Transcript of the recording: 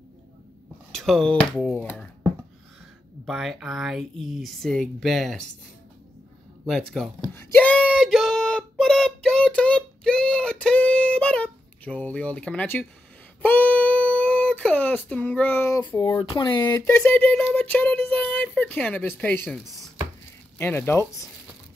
Tobor by IECigbest. Let's go. Yeah, yeah, what up, YouTube, YouTube, what up? Jolie Olie coming at you for Custom Grow 420. This ain't a cheddar design for cannabis patients and adults.